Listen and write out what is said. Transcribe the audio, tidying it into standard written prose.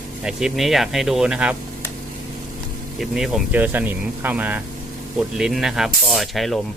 แต่คลิปนี้อยากให้ดูนะครับ คลิปนี้ผมเจอสนิมเข้ามาอุดลิ้นนะครับ ก็ใช้ลม